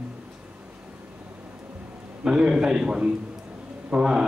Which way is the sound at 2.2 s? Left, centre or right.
Centre.